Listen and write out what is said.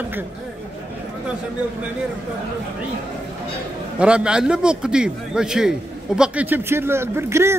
1480 1470. راه معلم وقديم ماشي، وباقي تمشي لبن.